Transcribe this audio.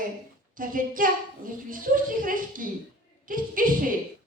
Це життя лиш в Ісусі Христі. Ти спіши.